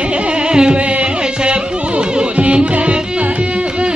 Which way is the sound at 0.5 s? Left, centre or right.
Right.